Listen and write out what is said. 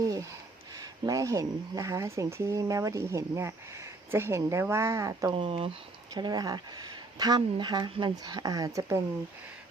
แม่เห็นนะคะ สิ่งที่แม่วดีเห็นเนี่ย จะเห็นได้ว่าตรงเขาเรียกว่าคะ ถ้ำนะคะ มันจะเป็น